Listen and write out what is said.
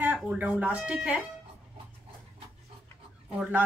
है, all round elastic है और।